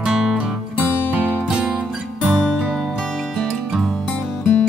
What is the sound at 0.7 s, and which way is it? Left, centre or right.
Music, left.